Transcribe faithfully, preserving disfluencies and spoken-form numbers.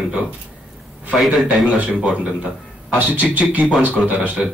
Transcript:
Fight ಅಲ್ಲಿ timing ಅಷ್ಟು important ಅಂತ. ಅಷ್ಟು ಚಿಕ್ಕ ಚಿಕ್ಕ ಕೀ ಪಾಯಿಂಟ್ಸ್ ಕೊಡ್ತಾರೆ ಅಷ್ಟೇ.